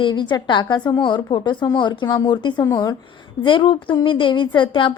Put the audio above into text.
देवीच्या टाकासमोर, फोटोसमोर किंवा मूर्तीसमोर जे रूप तुम्ही देवीचं त्या.